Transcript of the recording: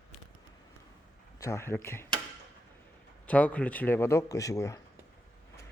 자, 이렇게 좌우 클러치 레버도 끄시고요.